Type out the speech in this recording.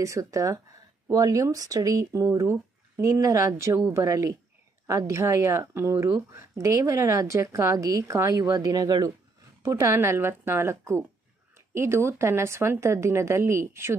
ಸುತ್ತ volume study 3, ನಿನ್ನ ರಾಜ್ಯವು ಬರಲಿ. ಅಧ್ಯಾಯ 3, ದೇವರ ರಾಜ್ಯಕ್ಕಾಗಿ ಕಾಯುವ ದಿನಗಳು, ಪುಟ 44. ಇದು ತನ್ನ ಸ್ವಂತ ದಿನದಲ್ಲಿ.